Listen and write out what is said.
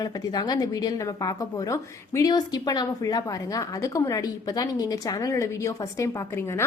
பற்றி தாங்க இந்த வீடியோவில் நம்ம பார்க்க போகிறோம். வீடியோ ஸ்கிப் பண்ணாமல் ஃபுல்லாக பாருங்கள். அதுக்கு முன்னாடி இப்போ தான் நீங்கள் எங்கள் சேனலோட video first time பார்க்குறீங்கன்னா